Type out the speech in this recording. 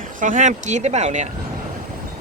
เขาห้ามกรีดหรือเปล่าเนี่ย